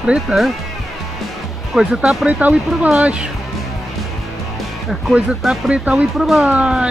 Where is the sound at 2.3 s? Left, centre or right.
Right.